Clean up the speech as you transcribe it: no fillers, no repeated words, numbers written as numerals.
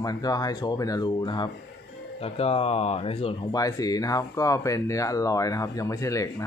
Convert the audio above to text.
มันก็ให้โชว์เป็นอลูนะครับ แล้วก็ในส่วนของใบสีนะครับ ก็เป็นเนื้ออลลอยนะครับ ยังไม่ใช่เหล็กนะ